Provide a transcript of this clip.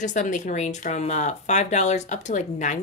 Them, they can range from $5 up to like $9.